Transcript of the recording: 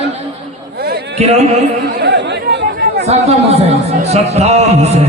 কি নাম? সাদ্দাম হোসেন। সাদ্দাম হোসেন।